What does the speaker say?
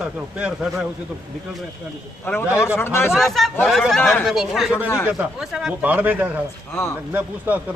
करो, पैर सड़ रहा है उसे तो निकल रहे हैं। अरे वो तो और सड़ना है साहब, जाएगा बाहर में, वो मैं नहीं कहता, वो बाढ़ में जाए सारा। मैं पूछताछ।